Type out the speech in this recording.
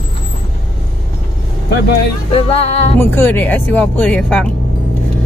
Bye bye. บ๊ายบาย ມື້ຄືນນີ້ ອ້າຍຊິເວົ້າພື້ນໃຫ້ຟັງ.